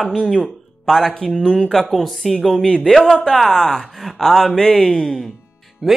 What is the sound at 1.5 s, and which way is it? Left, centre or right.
Speech, centre.